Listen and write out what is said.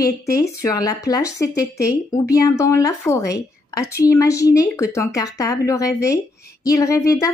Étais sur la plage cet été ou bien dans la forêt? As-tu imaginé que ton cartable rêvait? Il rêvait.